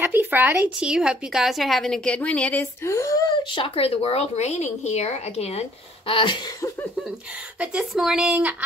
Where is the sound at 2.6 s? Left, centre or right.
Left.